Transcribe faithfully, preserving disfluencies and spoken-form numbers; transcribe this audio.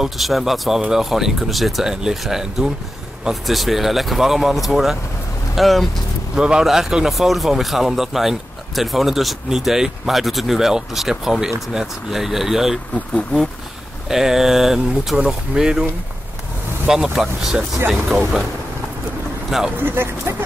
Grote zwembad waar we wel gewoon in kunnen zitten en liggen en doen. Want het is weer lekker warm aan het worden. Um, we wouden eigenlijk ook naar Vodafone weer gaan omdat mijn telefoon het dus niet deed. Maar hij doet het nu wel. Dus ik heb gewoon weer internet. Jee, jee, jee. Woep, woep, woep. En moeten we nog meer doen? Bandenplakset ding kopen. Nou.